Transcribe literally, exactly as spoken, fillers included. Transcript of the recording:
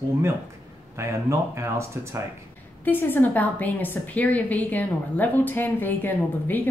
Or milk. They are not ours to take. This isn't about being a superior vegan or a level ten vegan or the vegan.